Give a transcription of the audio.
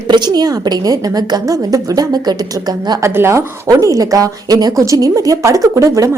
பிரச்சனையா அப்படின்னு நம்ம கங்கா வந்து விடாம கேட்டுட்டு இருக்காங்க. அதெல்லாம் ஒண்ணும் இல்லக்கா, என்ன கொஞ்சம் நிம்மதியா படுக்க கூட விட.